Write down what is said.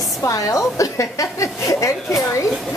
Smile and Carrie.